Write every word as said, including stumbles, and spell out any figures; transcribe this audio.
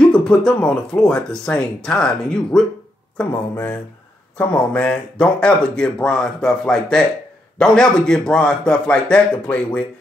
You could put them on the floor at the same time and you rip. Come on, man. Come on, man. Don't ever give Bron stuff like that. Don't ever give Bron stuff like that to play with.